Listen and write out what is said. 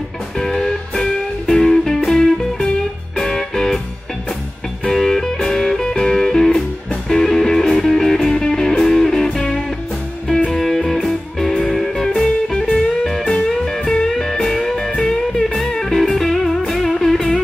(no speech)